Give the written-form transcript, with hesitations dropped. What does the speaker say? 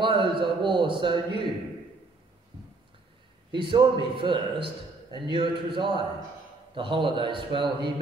Clothes I wore so new. He saw me first and knew it was I, the holiday swell he.